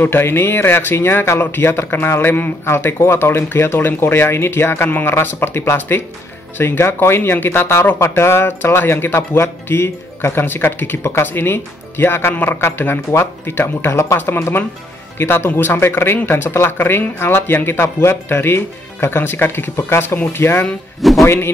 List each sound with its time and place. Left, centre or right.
0.0 s speech: left
11.0 s a man's voice: left